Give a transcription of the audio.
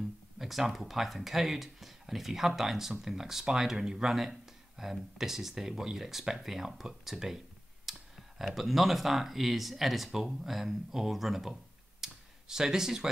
Example Python code, and if you had that in something like Spyder and you ran it, this is what you'd expect the output to be. But none of that is editable or runnable. So this is where